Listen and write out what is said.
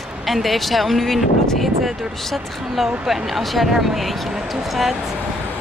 En Dave zei om nu in de bloedhitte door de stad te gaan lopen. En als jij daar helemaal je eentje naartoe gaat.